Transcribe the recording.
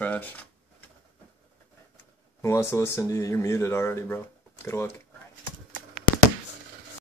Trash. Who wants to listen to you? You're muted already, bro. Good luck.